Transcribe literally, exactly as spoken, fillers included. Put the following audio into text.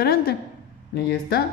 Ahí está.